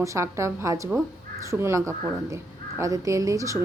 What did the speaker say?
শাকটা ভাজবো শুকনো লঙ্কা ফোড়ন দিয়ে। কড়াতে তেল দিয়েছি, শুকনো।